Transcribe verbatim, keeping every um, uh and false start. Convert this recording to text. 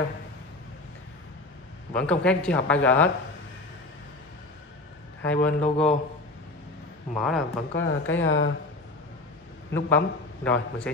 Vẫn không khác chiếc hộp ba G hết. Hai bên logo, mở là vẫn có cái uh, nút bấm. Rồi mình sẽ.